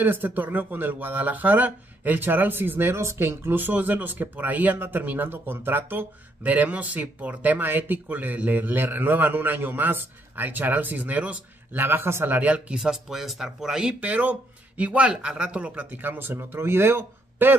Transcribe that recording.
Este torneo con el Guadalajara, el Charal Cisneros, que incluso es de los que por ahí anda terminando contrato. Veremos si por tema ético le renuevan un año más al Charal Cisneros. La baja salarial quizás puede estar por ahí, pero igual al rato lo platicamos en otro video. Pero